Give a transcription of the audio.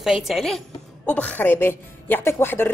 فايت عليه وبخري به، يعطيك واحد.